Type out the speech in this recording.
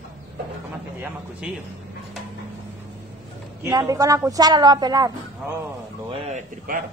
¿Cómo es que se llama? Cuchillo. Lambi con la cuchara lo va a pelar. No, lo voy a destripar.